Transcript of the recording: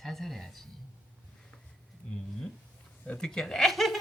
살살 해야지. 어떻게 해야 돼?